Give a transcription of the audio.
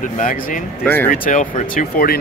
Magazine. These retail for $249.